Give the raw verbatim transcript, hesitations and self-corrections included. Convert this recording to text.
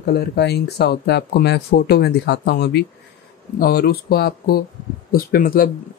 Colour का ink सा होता है, आपको मैं फ़ोटो में दिखाता हूँ अभी। और उसको आपको उस पर मतलब।